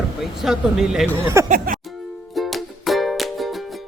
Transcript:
પૈસા તો નહીં લાવ્યો.